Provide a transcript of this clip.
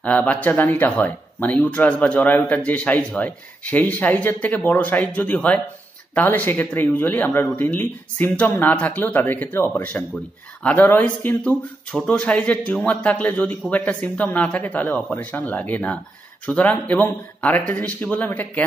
বাচ্চাদানিটা হয়, মানে ইউট্রাস বা জরায়ুটার যে সাইজ হয় সেই সাইজের থেকে বড় সাইজ যদি হয় তাহলে সেক্ষেত্রে ইউজুয়ালি আমরা রুটিনলি সিমটম না থাকলেও তাদের ক্ষেত্রে অপারেশন করি। আদারওয়াইজ কিন্তু ছোট সাইজের টিউমার থাকলে যদি খুব একটা সিমটম না থাকে তাহলে অপারেশন লাগে না। সুতরাং এবং আরেকটা জিনিস কি বললাম, এটা